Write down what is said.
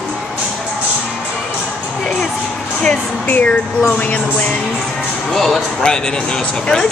His beard blowing in the wind. Whoa, that's bright. I didn't notice how bright.